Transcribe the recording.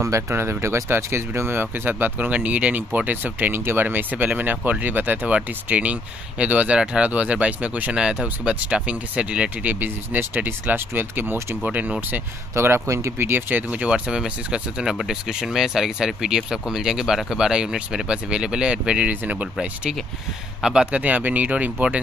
Back to another video guys. तो आज के इस वीडियो में मैं आपके साथ बात करूंगा need and importance of training के बारे में। इससे पहले मैंने आपको ऑलरेडी बताया था what is training, ये 2018-2022 में क्वेश्चन आया था। उसके बाद स्टाफिंग से रिलेटेड ये business studies class 12th के most important notes हैं। तो अगर आपको इनके PDF चाहिए तो मुझे व्हाट्सएप में मैसेज कर सकते हो, नंबर डिस्क्रिप्शन में सारे के सारे PDF आपको मिल जाएंगे। 12 के 12 यूनिट्स मेरे पास अवेलेबल है at very reasonable price. ठीक है, अब बात करते हैं यहाँ पे नीड और इंपॉर्टेंस।